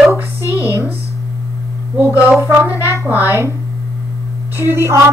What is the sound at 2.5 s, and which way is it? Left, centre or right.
Speech, right.